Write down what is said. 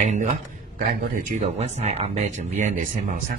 Nữa, các anh có thể truy cập website ambe.vn để xem màu sắc.